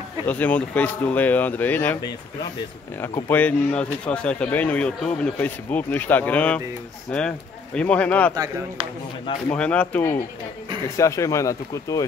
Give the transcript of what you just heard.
Os irmãos do Face do Leandro aí, né? Benção, uma benção. Acompanha ele nas redes sociais também, no YouTube, no Facebook, no Instagram. Deus. Né? O irmão Renato. Tá grande, irmão Renato. Irmão Renato, o que você acha, irmão Renato? O culto hoje?